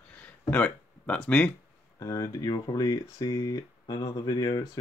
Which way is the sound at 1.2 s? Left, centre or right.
Centre.